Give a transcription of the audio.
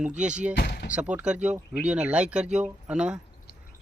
મૂકીએ છીએ. સપોર્ટ કરજો, વિડીયોને લાઈક કરજો અને.